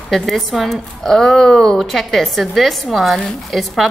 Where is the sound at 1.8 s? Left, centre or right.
Centre.